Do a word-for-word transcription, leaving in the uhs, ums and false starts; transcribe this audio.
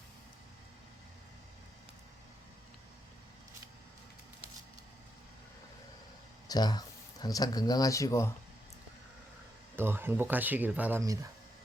자, 항상 건강하시고 또 행복하시길 바랍니다.